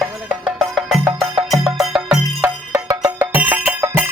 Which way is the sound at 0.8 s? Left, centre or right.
Centre.